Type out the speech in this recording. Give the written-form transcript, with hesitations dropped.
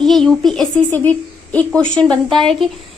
ये यूपीएससी से भी एक क्वेश्चन बनता है कि